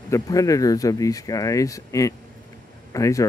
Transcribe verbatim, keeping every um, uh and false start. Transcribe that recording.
The predators of these guys and guys are.